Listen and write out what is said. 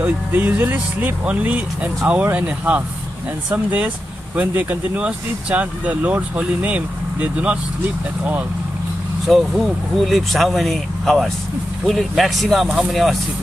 They usually sleep only an hour and a half, and some days when they continuously chant the Lord's holy name, they do not sleep at all. So who lives how many hours? Maximum how many hours?